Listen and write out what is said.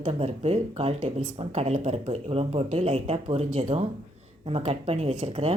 உளுத்தம்பருப்பு, 1/4 table spoon கடலைப்பருப்பு இவ்வளோ போட்டு லைட்டாக பொரிஞ்சதும் நம்ம கட் பண்ணி வச்சுருக்கிற